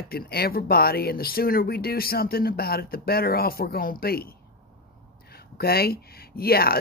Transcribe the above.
Everybody, and the sooner we do something about it, the better off we're going to be. Okay? Yeah,